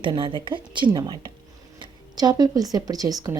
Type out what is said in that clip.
నాదక్క చిన్న మాట. చేపల పులుసు ఎప్పుడు చేసుకున్నా.